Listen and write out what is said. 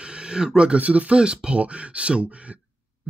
Right guys, so the first part, so.